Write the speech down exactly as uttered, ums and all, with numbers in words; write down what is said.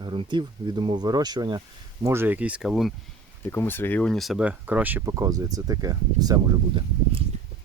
Ґрунтів, від умов вирощування. Може, якийсь кавун в якомусь регіоні себе краще показує. Це таке, все може бути.